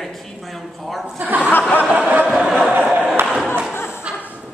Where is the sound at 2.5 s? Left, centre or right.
Centre.